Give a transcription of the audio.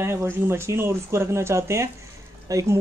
है washing machine और उसको रखना चाहते हैं एक।